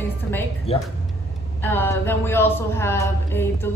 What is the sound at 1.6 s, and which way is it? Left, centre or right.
Speech, centre.